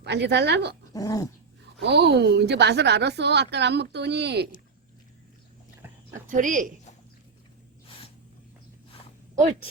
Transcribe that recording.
빨리 달라고. 어우, 이제 맛을 알았어. 아까 안 먹더니. 박철이. 옳지.